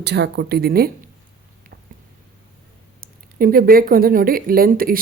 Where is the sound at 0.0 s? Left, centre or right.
Right.